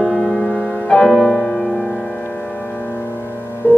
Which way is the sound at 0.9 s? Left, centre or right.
Centre.